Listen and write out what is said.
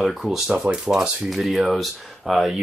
Other cool stuff like philosophy videos,